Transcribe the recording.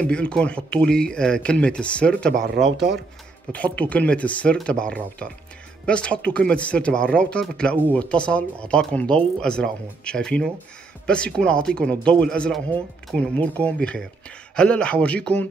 بيقول لكم حطوا لي كلمة السر تبع الراوتر، بتحطوا كلمة السر تبع الراوتر. بس تحطوا كلمة السر تبع الراوتر بتلاقوه اتصل واعطاكم ضوء أزرق هون، شايفينه؟ بس يكون أعطيكم الضوء الأزرق هون تكون أموركم بخير. هلا رح اورجيكم.